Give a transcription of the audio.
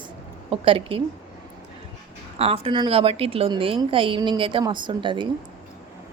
ఒక్కరికి. ఆఫ్టర్నూన్ కాబట్టి ఇట్లా ఉంది, ఇంకా ఈవినింగ్ అయితే మస్తు ఉంటుంది.